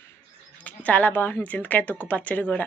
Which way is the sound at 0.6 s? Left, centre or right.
Left.